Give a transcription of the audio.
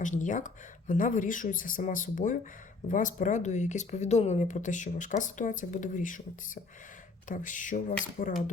Аж ніяк, вона вирішується сама собою. Вас порадує якесь повідомлення про те, що важка ситуація буде вирішуватися. Так, що вас порадує?